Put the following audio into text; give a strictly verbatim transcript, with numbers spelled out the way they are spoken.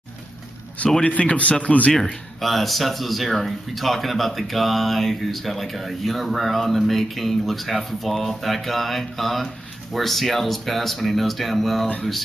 So what do you think of Seth Lazear? Uh, Seth Lazear, are we talking about the guy who's got like a unibrow in the making, looks half evolved, that guy, huh? Where's Seattle's best when he knows damn well who